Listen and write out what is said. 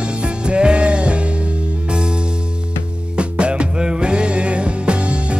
Dead, and the wind.